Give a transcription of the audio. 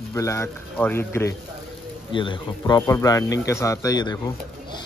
Black और ये grey. ये देखो प्रॉपर ब्रांडिंग के साथ है, ये देखो।